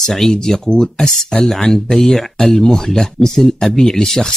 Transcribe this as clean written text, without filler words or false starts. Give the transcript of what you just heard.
سعيد يقول: أسأل عن بيع المهلة، مثل أبيع لشخص.